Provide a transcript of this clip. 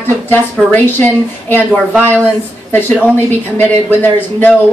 Of desperation and or violence that should only be committed when there is no